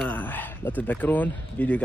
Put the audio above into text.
لا تتذكرون فيديو.